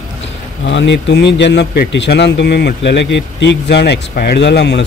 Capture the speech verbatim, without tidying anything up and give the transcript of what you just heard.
आनी तुमी जेन्ना पेटिशनान तुमी म्हटलेलें की तीग जाण एक्सपायर्ड जाला म्हणून.